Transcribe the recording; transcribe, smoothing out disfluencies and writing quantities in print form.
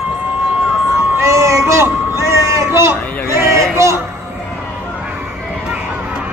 Lego, Lego, Ahí ya viene Lego.